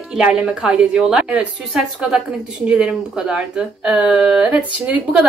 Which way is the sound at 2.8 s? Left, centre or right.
Right.